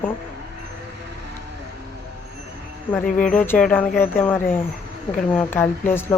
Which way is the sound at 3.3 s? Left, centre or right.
Centre.